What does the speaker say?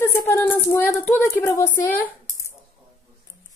Tá separando as moedas tudo aqui pra você.